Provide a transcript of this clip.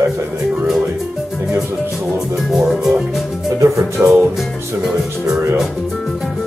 I think, really. It gives it just a little bit more of a different tone, simulated stereo.